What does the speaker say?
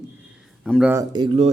আমরা এগুলো।